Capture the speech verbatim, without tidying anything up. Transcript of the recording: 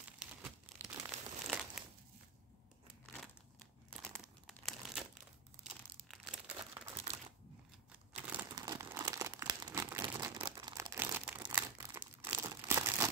(no speech)